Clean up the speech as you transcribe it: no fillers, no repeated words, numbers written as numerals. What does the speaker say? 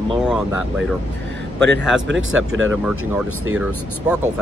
More on that later. But it has been accepted at Emerging Artist Theater's Sparkle